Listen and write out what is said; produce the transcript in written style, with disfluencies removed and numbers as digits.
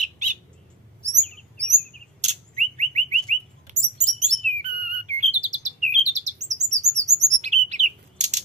(no speech)